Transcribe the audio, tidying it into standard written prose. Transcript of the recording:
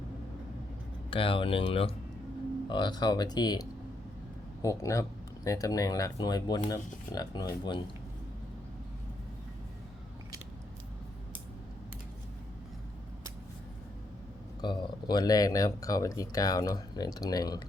9 1เนาะ เข้าไปที่ 6นะครับในตำแหน่งหลักหน่วยบนนะครับหลักหน่วยบน ก็งวดแรกนะครับเข้าไปที่9เนาะในตำแหน่ง